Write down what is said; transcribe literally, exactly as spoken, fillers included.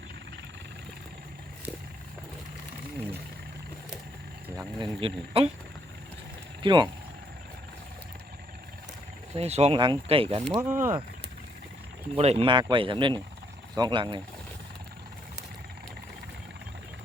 อืม หลังหนึ่งอยู่นี่เอ้า พี่น้อง ใส่สองหลังใกล้กันบ่ บ่ได้มากไว้สำเร็จนี่สองหลังนี่